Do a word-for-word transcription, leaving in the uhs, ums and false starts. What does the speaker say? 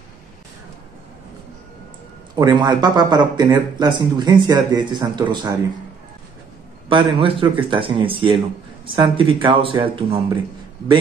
Oremos al Papa para obtener las indulgencias de este Santo Rosario. Padre nuestro que estás en el cielo, santificado sea tu nombre.